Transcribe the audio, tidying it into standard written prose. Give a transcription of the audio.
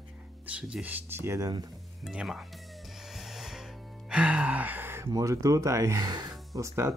31 nie ma. Może tutaj. Ostatni.